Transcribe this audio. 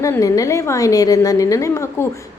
నిన్నలే వాయనేరిందా, నిన్ననే మాకు.